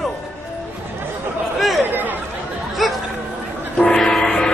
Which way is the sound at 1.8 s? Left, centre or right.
Right.